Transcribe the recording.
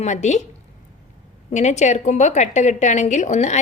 മതി. ഇങ്ങനെ ചേർക്കുമ്പോൾ കട്ട കിട്ടുകയാണെങ്കിൽ ഒന്ന്